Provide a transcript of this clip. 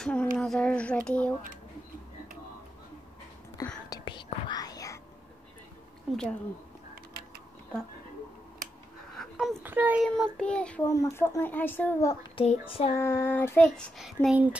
Another video. I have to be quiet. I'm joking. But I'm playing my PS4, my Fortnite has to update. Sad face 19.